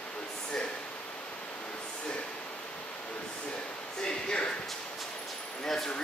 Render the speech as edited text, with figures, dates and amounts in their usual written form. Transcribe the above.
Good sit. Good sit. Good sit. Sadie, here. And that's a